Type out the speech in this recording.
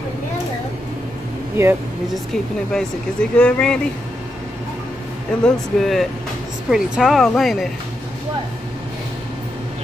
Vanilla. Yep, we're just keeping it basic. Is it good, Randy? It looks good. It's pretty tall, ain't it? What?